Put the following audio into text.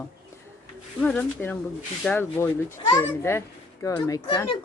Umarım benim bu güzel boylu çiçeğimi de görmekten.